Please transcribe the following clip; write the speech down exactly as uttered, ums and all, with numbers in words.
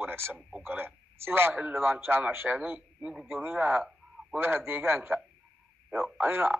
Wanaagsan u galeen. Sidaa Xildhibaan Jaamac sheegay iyo guddoomiyaha golaha deegaanka in.